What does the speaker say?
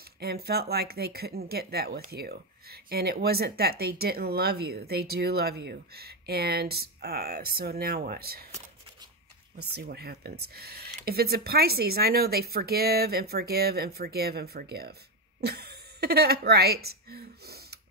And felt like they couldn't get that with you. And it wasn't that they didn't love you. They do love you. And so now what? Let's see what happens. If it's a Pisces, I know they forgive and forgive and forgive and forgive. Right?